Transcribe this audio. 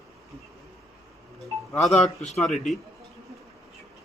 Radhakrishna Reddy.